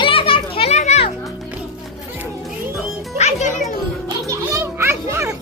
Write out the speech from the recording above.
খেলা দাও।